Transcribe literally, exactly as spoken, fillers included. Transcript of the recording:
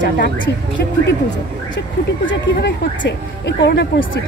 ডাকছি, সে খুঁটি পুজো, সে খুঁটি পুজো কীভাবে হচ্ছে এই করোনা পরিস্থিতি?